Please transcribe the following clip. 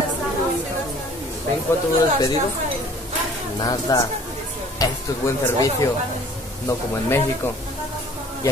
¿Ven cuánto dura el pedido? Nada. Esto es buen servicio, no como en México.